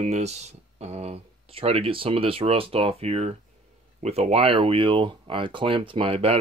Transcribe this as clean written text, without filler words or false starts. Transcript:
This to try to get some of this rust off here with a wire wheel. I clamped my battery.